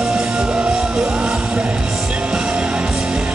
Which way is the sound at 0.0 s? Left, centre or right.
Centre.